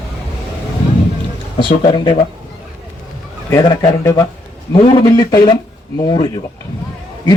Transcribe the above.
അസുഖക്കാരുണ്ടേ വാ, വേദനക്കാരുണ്ടേ വാ. 100 മില്ലി തൈലം 100 രൂപ.